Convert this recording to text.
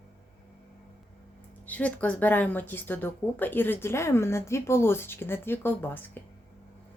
Швидко збираємо тісто докупи і розділяємо на дві полосочки, на дві ковбаски.